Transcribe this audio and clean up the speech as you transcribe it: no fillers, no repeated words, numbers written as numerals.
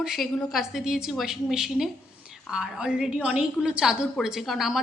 সেগুলো কাচতে দিয়েছি ওয়াশিং মেশিনে। আর অলরেডি অনেকগুলো চাদর পড়েছে, কারণ আমার।